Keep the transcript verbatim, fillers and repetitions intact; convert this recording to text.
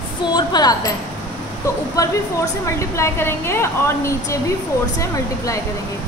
Four पर आता है, तो ऊपर भी फोर से मल्टीप्लाई करेंगे और नीचे भी फोर से मल्टीप्लाई करेंगे।